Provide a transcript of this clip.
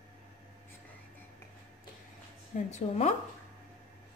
هانتوما.